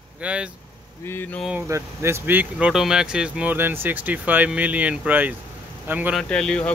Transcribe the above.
Guys, we know that this big LottoMax is more than 65 million price. I'm gonna tell you how